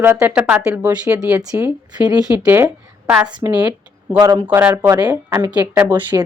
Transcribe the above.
চুলাতে একটা পাতিল বসিয়ে দিয়েছি। ফ্রি হিটে 5 মিনিট গরম করার পরে আমি কেকটা বসিয়ে।